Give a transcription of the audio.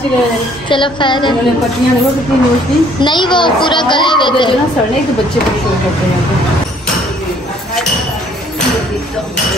चलो खैर है। पट्टियाँ देखो कितनी नोच दी। नहीं, वो पूरा गले हुए थे। ना सड़ने के बच्चे बड़े शोर करते हैं।